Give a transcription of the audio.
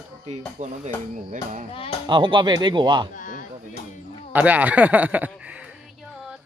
Thì hôm qua nó về ngủ đây mà. À, hôm qua về đây ngủ à? Hôm qua về đây ngủ. À đây à?